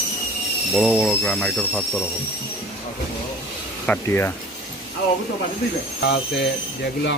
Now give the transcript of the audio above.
বড় বড় গ্রানাইটর পাথর অকল কাটিয়া। আছে যেগুলো।